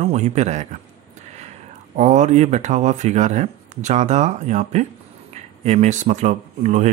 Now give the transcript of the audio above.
हूँ वहीं पे रहेगा। और ये बैठा हुआ फिगर है, ज़्यादा यहाँ पे MS मतलब लोहे।